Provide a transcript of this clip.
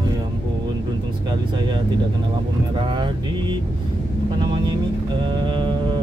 Ya ampun, beruntung sekali saya tidak kena lampu merah di apa namanya ini,